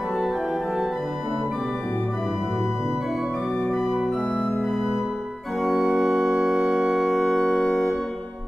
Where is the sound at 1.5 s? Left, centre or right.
Centre.